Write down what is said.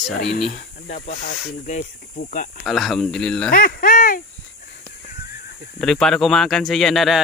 Hari ini dapat hasil guys, buka. Alhamdulillah. Daripada kau makan saja ndak ada.